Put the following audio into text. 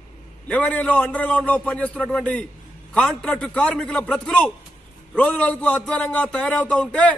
11Aలో under ground లో పనిచేస్తున్నటువంటి contract కార్మికుల బ్రతుకులు రోజు రోజుకు అధ్వానంగా తయారవుతూ ఉంటే.